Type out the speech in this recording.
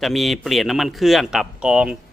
จะมีเปลี่ยนน้ำมันเครื่องกับกรอง